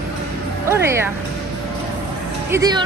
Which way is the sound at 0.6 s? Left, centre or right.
Centre.